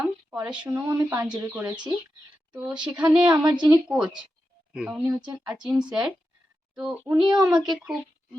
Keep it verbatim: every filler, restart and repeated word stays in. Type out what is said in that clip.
পড়াশুনোও আমি পাঞ্জাবে করেছি। তো সেখানে আমার যিনি কোচ, হুম। উনি হচ্ছেন আচিন স্যার। তো উনিও আমাকে খুব।